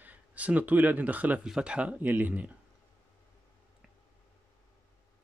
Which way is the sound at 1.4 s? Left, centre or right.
Centre.